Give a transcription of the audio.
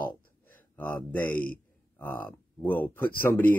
They will put somebody